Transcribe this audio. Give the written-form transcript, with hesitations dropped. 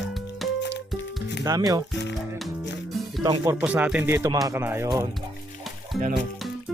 Ang dami oh. Ito ang purpose natin dito mga kanayon. Yan oh.